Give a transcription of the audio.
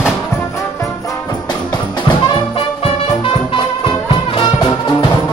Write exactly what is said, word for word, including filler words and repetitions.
(no speech)